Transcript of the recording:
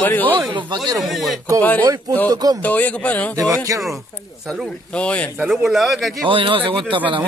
Los vaqueros, pues, weón. Cowboy.com. ¿Todo bien, compadre, no? De vaquero. Salud. Todo bien. Salud por la vaca aquí. Hoy no se cuenta para la.